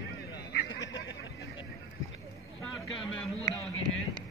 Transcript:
साका महमूद आगे हैं।